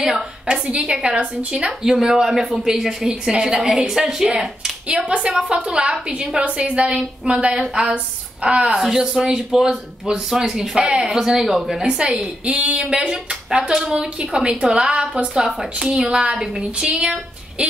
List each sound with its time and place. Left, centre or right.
0.0 s speech: centre
0.5 s a woman's voice: centre
1.7 s speech: centre
4.8 s a woman's voice: centre
8.8 s speech: centre
11.8 s a woman's voice: centre